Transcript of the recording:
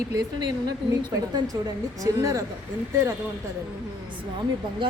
ఈ ప్లేస్ లో నేనున్నట్టు మీకు పెడతాను చూడండి. చిన్న రథం, ఎంతే రథం ఉంటుందండి. స్వామి బంగారు.